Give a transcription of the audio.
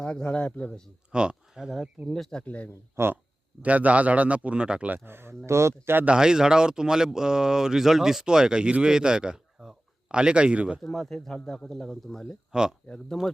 10 झाडं आहे आपल्यापाशी. हो. त्या झाडात पूर्णच टाकले आहे मी. त्या 10 झाडांना पूर्ण टाकलाय. हो, नाही तर त्या 10ही झाडावर तुम्हाला रिझल्ट दिसतो आहे का? हिरवे येत आहे का? हो. आले का हिरवे? आता तुम्हाला ते झाड दाखवतो लागेल तुम्हाला. हो. एकदमच.